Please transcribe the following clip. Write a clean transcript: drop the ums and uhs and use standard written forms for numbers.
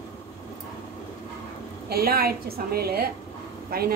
எல்லாம் ஆயிடுச்சு சமையல். ஃபைனல்.